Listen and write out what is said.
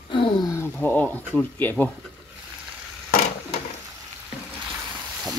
ဖီအီၣ်သူတစဲးဖိ,